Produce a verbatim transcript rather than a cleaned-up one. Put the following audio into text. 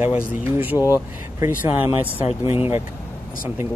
That was the usual. Pretty soon I might start doing like something.